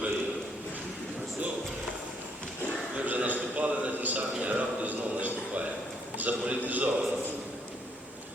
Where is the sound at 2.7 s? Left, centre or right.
Right.